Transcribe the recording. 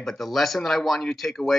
But the lesson that I want you to take away